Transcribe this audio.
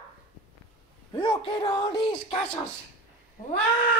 Look at all these castles. Wow!